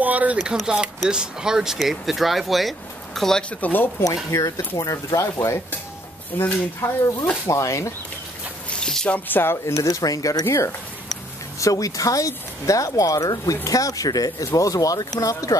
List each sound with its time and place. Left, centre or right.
0.0 s speech: right
0.7 s speech: centre
3.4 s speech: left
4.0 s speech: left
6.3 s speech: left
7.4 s speech: left
8.6 s a sound: centre
9.1 s speech: left
9.8 s speech: left
10.4 s speech: left
11.6 s speech: left